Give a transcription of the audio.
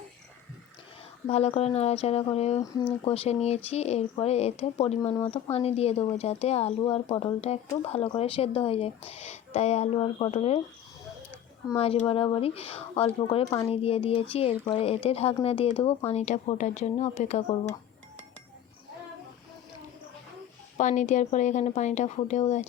ভালো করে নাড়াচাড়া করে কষে নিয়েছি। এরপরে এতে পরিমাণ মতো পানি দিয়ে দেবো, যাতে আলু আর পটলটা একটু ভালো করে সেদ্ধ হয়ে যায়। তাই আলু আর পটলের মাঝ বরাবরই অল্প করে পানি দিয়ে দিয়েছি। এরপরে এতে ঢাকনা দিয়ে দেবো, পানিটা ফোটার জন্য অপেক্ষা করব। পানি দেওয়ার পরে এখানে পানিটা ফুটেও গেছে।